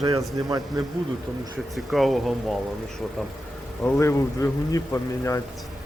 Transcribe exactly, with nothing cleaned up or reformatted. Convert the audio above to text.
Вже я знімати не буду, тому що цікавого мало. Ну що там, оливу в двигуні поміняти.